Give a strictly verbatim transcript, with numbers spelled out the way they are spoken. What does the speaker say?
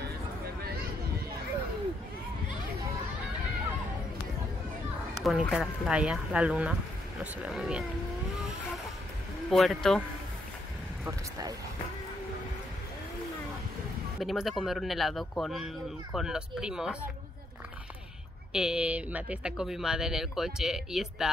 Bonita la playa, la luna, no se ve muy bien. Puerto, Puerto está ahí. Venimos de comer un helado con, con los primos. Eh, Mate está con mi madre en el coche y está